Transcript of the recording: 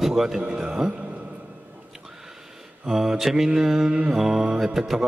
Off가 됩니다. 재밌는 effector가.